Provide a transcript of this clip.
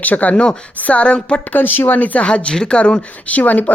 प्रेक्षकांनो, सारंग पटकन शिवानीचा हात झिडकारून शिवानी.